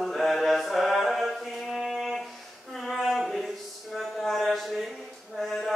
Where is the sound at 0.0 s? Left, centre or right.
Centre.